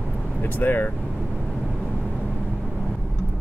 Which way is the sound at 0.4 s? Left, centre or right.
Left.